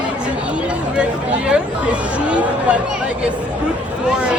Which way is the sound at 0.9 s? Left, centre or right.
Centre.